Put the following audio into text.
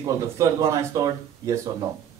The third one I stored, yes or no.